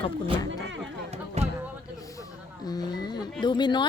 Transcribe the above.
ขอบคุณมากจ้ะ ดูมินน้อย